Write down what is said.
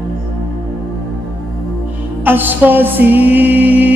As vozes.